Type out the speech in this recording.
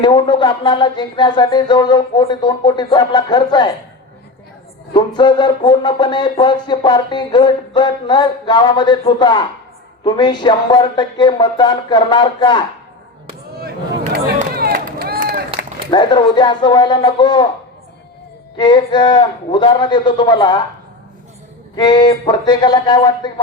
निवडणूक आपणाला जिंकण्यासाठी जवळजवळ कोटी 2 कोटीचा आपला खर्च आहे. तुमचं जर पूर्णपणे पक्ष, पार्टी, गट गट न गावामध्ये होता, तुम्ही 100% मतदान करणार का? नाहीतर उद्या असं व्हायला नको की एक उदाहरण देतो तुम्हाला की प्रत्येकाला काय वाटतं की.